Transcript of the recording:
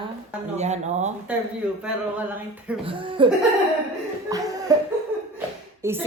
Ano? Ayan, oh. Interview, pero walang interview.